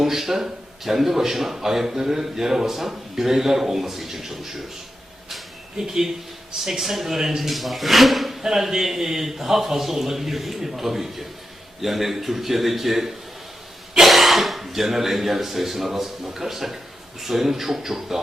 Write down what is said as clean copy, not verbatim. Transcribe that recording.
Sonuçta kendi başına ayakları yere basan bireyler olması için çalışıyoruz. Peki 80 öğrenciniz var. Herhalde daha fazla olabilir, değil mi? Tabii ki. Yani Türkiye'deki genel engelli sayısına bakarsak bu sayının çok çok daha